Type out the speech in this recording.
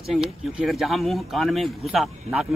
बचेंगे, क्योंकि अगर जहाँ मुंह कान में घुसा, नाक में।